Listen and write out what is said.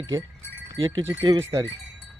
आहे, एकीची 23 तारीख.